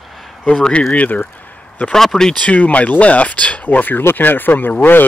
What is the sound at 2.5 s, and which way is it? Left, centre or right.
Speech, left.